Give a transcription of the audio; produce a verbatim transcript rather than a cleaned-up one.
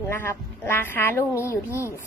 นะครับ ราคาลูกนี้อยู่ที่